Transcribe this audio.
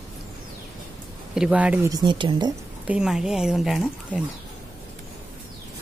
ഒരുപാട് വിരിഞ്ഞിട്ടുണ്ട്. അപ്പോൾ ഈ മഴയായതുകൊണ്ടാണ് വേണ്ട.